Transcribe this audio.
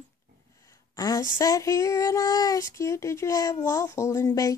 I sat here and I asked you, did you have waffle and bacon?